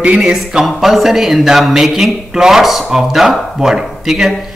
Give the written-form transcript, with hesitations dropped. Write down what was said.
Protein is compulsory in the making clots of the body, ठीक है।